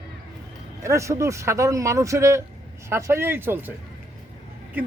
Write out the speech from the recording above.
এরা শুধু সাধারণ মানুষের শাসাইয়াই চলছে। কিন্তু।